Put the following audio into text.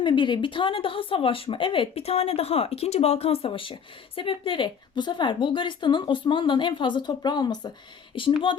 Biri bir tane daha savaş mı? Evet, bir tane daha. İkinci Balkan Savaşı. Sebepleri bu sefer Bulgaristan'ın Osmanlı'dan en fazla toprağı alması. Şimdi bu